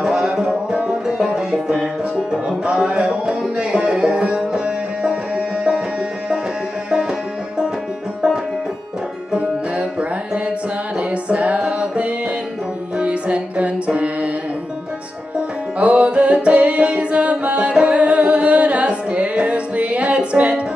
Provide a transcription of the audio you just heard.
I've gone in defense of my own native land. In the bright sunny south, in peace and content. Oh, the days of my girlhood I scarcely had spent.